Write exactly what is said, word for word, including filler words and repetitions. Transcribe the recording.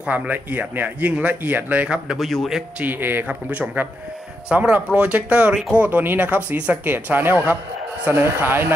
ความละเอียดเนี่ยยิ่งละเอียดเลยครับ ดับเบิลยู เอ็กซ์ จี เอ ครับคุณผู้ชมครับ สำหรับโปรเจคเตอร์ Ricoh ตัวนี้นะครับศรีสะเกษ Channel ครับ เสนอขายใน